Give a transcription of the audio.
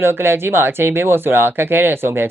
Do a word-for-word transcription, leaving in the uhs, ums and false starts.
လိုကလပ်ကြီးမှာအချိန်ပေးဖို့ဆိုတာခက်ခဲတဲ့ဆုံးဖြတ်